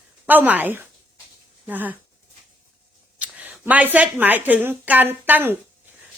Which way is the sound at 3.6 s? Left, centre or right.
Right.